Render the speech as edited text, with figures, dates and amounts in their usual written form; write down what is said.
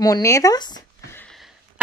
Monedas.